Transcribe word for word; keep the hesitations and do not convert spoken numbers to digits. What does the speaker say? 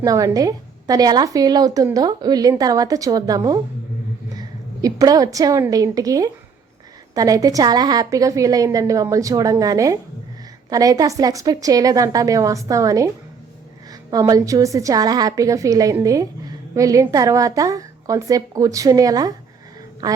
అండి. తను ఎలా ఫీల్ అవుతుందో వెళ్ళిన తర్వాత చూద్దాము. ఇప్పుడే వచ్చామండి ఇంటికి. తనైతే చాలా హ్యాపీగా ఫీల్ అయిందండి మమ్మల్ని చూడంగానే. తనైతే అసలు ఎక్స్పెక్ట్ చేయలేదంట మేము వస్తామని. మమ్మల్ని చూసి చాలా హ్యాపీగా ఫీల్ అయింది. వెళ్ళిన తర్వాత కొంతసేపు కూర్చుని అలా.